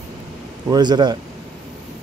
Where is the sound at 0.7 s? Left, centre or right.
Centre.